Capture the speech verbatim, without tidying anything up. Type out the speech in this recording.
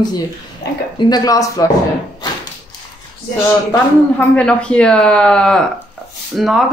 Danke. In der Glasflasche. So, dann haben wir noch hier Nagel.